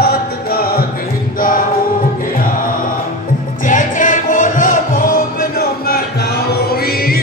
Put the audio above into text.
दा दहिंदा हो गया। जय जय बोलो मोमनो मनाओ।